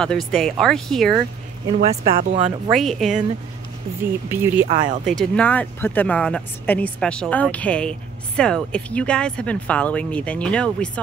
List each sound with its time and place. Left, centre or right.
0.0 s speech: centre
2.0 s speech: right
2.7 s speech: centre
5.0 s speech: centre